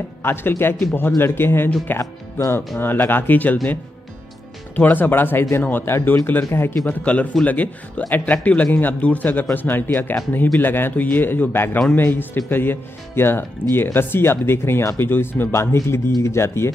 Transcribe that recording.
आजकल क्या है कि बहुत लड़के हैं जो कैप लगा के ही चलते हैं, थोड़ा सा बड़ा साइज देना होता है। डुअल कलर का है कि बहुत कलरफुल लगे तो अट्रैक्टिव लगेंगे आप दूर से। अगर पर्सनालिटी या कैप नहीं भी लगाएं तो ये जो बैकग्राउंड में है इस टाइप का ये रस्सी आप देख रहे हैं यहाँ पे जो इसमें बांधने के लिए दी जाती है।